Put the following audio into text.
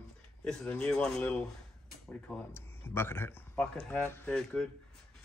This is a new one, little, what do you call that? Bucket hat. Bucket hat, they're good.